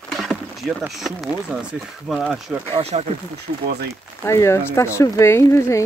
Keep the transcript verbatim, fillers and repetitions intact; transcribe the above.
O dia tá chuvoso, né? Você, a, a chácara chuvosa aí. Aí, ó, está chovendo, gente.